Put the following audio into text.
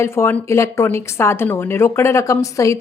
Phone, electronic સાધનો અને રોકડ રકમ સહિત.